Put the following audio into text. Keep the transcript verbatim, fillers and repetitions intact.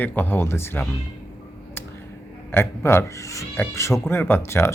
কথা বলতেছিলাম। একবার এক শকুনের বাচ্চা।